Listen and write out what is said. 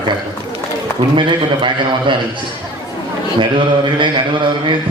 உண்மையிலே கொஞ்சம் பயங்கரமாக தான் இருந்துச்சு. நடுவர் அவர்களே, நடுவர் அவர்களே.